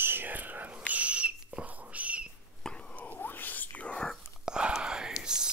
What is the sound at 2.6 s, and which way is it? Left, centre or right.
Whispering, centre.